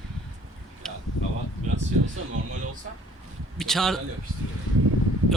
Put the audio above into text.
Ya hava biraz şey olsa, normal olsa Bir çağır. güzel yapıştırıyor.